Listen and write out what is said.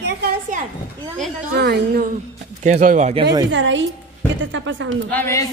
¿Quieres cabecear? Ay, no. ¿Quién soy, va? ¿Quién soy? Saraí, ¿qué te está pasando?